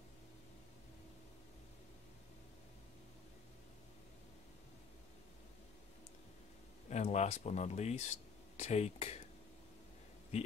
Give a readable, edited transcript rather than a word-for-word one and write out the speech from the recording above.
And last but not least, take the